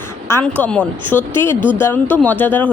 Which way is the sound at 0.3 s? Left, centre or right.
Centre.